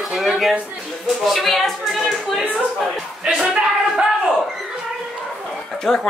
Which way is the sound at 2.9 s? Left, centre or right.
Centre.